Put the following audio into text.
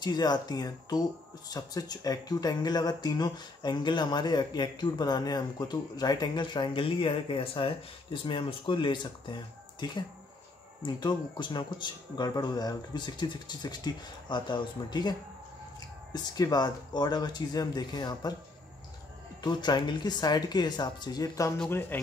चीज़ें आती हैं। तो सबसे एक्यूट एंगल, अगर तीनों एंगल हमारे एक्यूट बनाने हैं हमको, तो right angle triangle ही एक ऐसा है जिसमें हम उसको ले सकते हैं, ठीक है। नहीं तो कुछ ना कुछ गड़बड़ हो जाएगा क्योंकि 60 60 60 आता है उसमें, ठीक है। इसके बाद और अगर चीज़ें हम देखें यहाँ पर, तो ट्रायंगल की साइड के हिसाब से, ये तो हम लोगों ने।